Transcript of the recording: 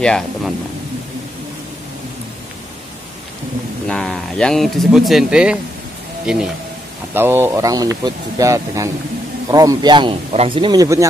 Ya teman-teman. Nah, yang disebut sente ini, atau orang menyebut juga dengan krompiang. Orang sini menyebutnya